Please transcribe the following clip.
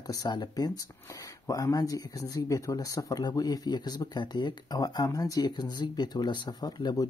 سالب 5 و ئامانجی x نزیک بێتەوە لە سفر لە بۆ f x بکاتە یەک، ئەوە ئامانجی x نزیک بێتەوە لە سفر لە بۆ.